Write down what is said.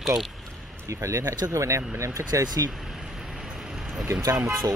Cầu thì phải liên hệ trước cho bên em check CIC và kiểm tra một số.